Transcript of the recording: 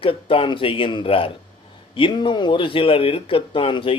இருக்கத்தான் செய்கின்றார். இன்னும் ஒரு சிலர் இருக்கத்தான்.